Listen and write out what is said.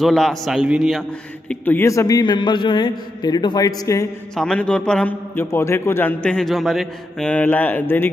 Salvinia, ठीक। तो ये सभी मेंबर जो हैं टेरिडोफाइट्स के हैं। सामान्य तौर पर हम जो पौधे को जानते हैं जो हमारे दैनिक।